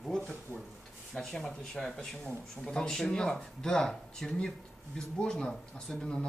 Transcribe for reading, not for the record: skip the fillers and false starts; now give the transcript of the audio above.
Вот такой вот. А чем отличает? Почему? Чтобы она не чернила? Да, чернит безбожно, особенно на